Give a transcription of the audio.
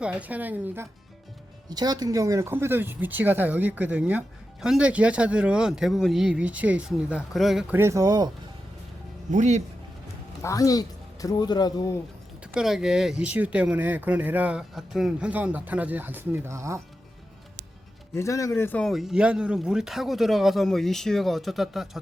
R 차량입니다. 이 차 같은 경우에는 컴퓨터 위치가 다 여기 있거든요. 현대 기아차들은 대부분 이 위치에 있습니다. 그래서 물이 많이 들어오더라도 특별하게 ECU 때문에 그런 에러 같은 현상은 나타나지 않습니다. 예전에 그래서 이 안으로 물이 타고 들어가서 뭐 ECU가 어쩌다.